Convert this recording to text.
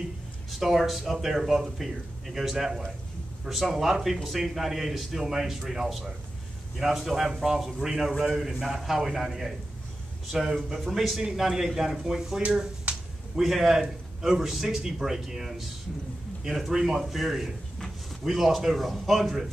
Starts up there above the pier and goes that way. For a lot of people, Scenic 98 is still Main Street also. You know, I'm still having problems with Greenough Road and not Highway 98. So, but for me, Scenic 98 down in Point Clear, we had over 60 break-ins in a 3-month period. We lost over 100.